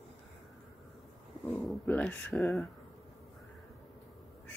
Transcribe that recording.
Oh, bless her.